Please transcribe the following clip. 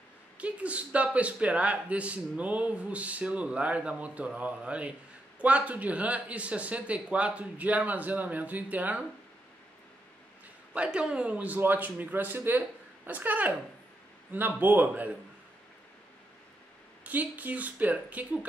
O que que isso dá para esperar desse novo celular da Motorola? Olha aí, 4 de RAM e 64 de armazenamento interno. Vai ter um slot micro SD, mas, cara, na boa, velho. O que que o